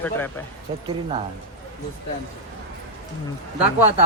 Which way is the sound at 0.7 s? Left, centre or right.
Centre.